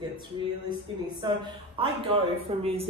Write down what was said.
Gets really skinny. So I go from using